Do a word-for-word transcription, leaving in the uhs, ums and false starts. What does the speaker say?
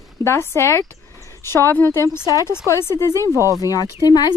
Dá certo, chove no tempo certo, as coisas se desenvolvem, ó. Aqui tem mais